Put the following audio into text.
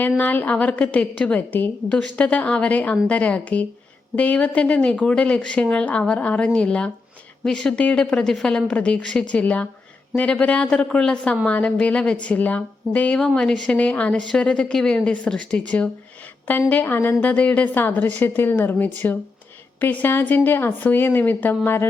എന്നാൽ അവർക്ക് തെറ്റുപറ്റി. ദുഷ്ടത അവരെ അന്ധരാക്കി. ദൈവത്തിന്റെ നിഗൂഢ ലക്ഷ്യങ്ങൾ അവർ അറിഞ്ഞില്ല. വിശുദ്ധിയുടെ പ്രതിഫലം പ്രതീക്ഷിച്ചില്ല. നിരപരാധർക്കുള്ള സമ്മാനം വിലവെച്ചില്ല. ദൈവം മനുഷ്യനെ അനശ്വരതയ്ക്ക് വേണ്ടി സൃഷ്ടിച്ചു. തന്റെ അനന്തതയുടെ സാദൃശ്യത്തിൽ നിർമ്മിച്ചു. പിശാചിന്റെ അസൂയ നിമിത്തം.